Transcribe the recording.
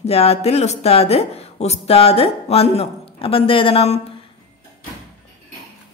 ജാത്തിൽ ഉസ്താദ്, ഉസ്താദ് വന്നു. അപ്പൊ എന്ത് എഴുതണം?